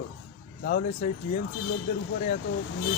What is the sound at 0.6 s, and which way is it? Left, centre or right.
Speech, left.